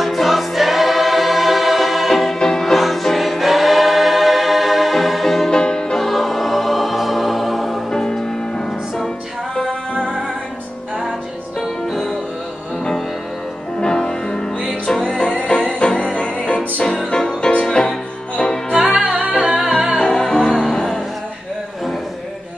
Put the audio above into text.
Toasted, I'm dreaming. Sometimes I just don't know which way to turn. Oh, I heard.